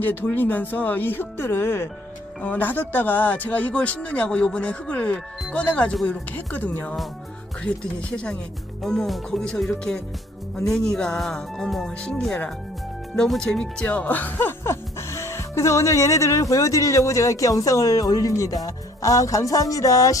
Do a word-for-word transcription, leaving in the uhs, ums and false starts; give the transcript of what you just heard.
이제 돌리면서 이 흙들을 어, 놔뒀다가 제가 이걸 심느냐고 요번에 흙을 꺼내가지고 이렇게 했거든요. 그랬더니 세상에 어머, 거기서 이렇게 냉이가 어머 신기해라. 너무 재밌죠? 그래서 오늘 얘네들을 보여드리려고 제가 이렇게 영상을 올립니다. 아, 감사합니다.